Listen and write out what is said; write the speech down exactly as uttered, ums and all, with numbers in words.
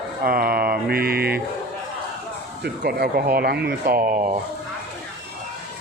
อ่ามี จุดกดแอลกอฮอล์ล้างมือต่อ